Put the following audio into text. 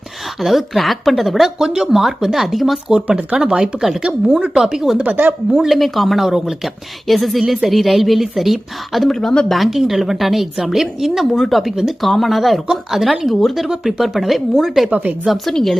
அதாவது கிராக் பண்றதை விட கொஞ்சம் மார்க் வந்து அதிகமாக ஸ்கோர் பண்றதுக்கான வாய்ப்புகள் இருக்கு. மூணு டாபிக் வந்து பார்த்தா மூணுலுமே காமனாக வரும் உங்களுக்கு. எஸ்எஸ்சிலையும் சரி, ரயில்வேலையும் சரி, அது மட்டும் இல்லாமல் பேங்கிங் ரெலவெண்டான எக்ஸாம்லையும் இந்த மூணு டாபிக் வந்து காமனாக தான் இருக்கும். அதனால நீங்க ஒரு தடவை ப்ரிப்பேர் பண்ணவே மூணு டைப் ஆஃப் எக்ஸாம்ஸும் நீங்க.